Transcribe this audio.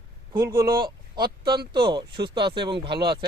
ফুলগুলো অত্যন্ত সুস্থ আছে এবং ভালো আছে।